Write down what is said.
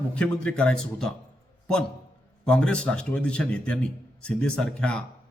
मुख्यमंत्री करायचं होता, पण काँग्रेस राष्ट्रवादीच्या नेत्यांनी शिंदेसारख्या.